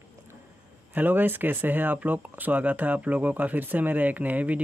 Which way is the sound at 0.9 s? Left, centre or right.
Right.